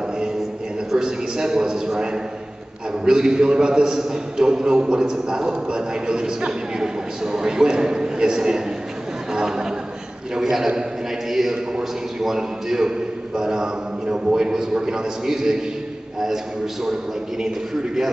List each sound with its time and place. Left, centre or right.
0.9 s a man's voice: centre
3.1 s a man's voice: centre